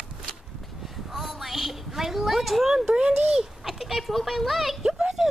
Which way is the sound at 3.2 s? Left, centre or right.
Centre.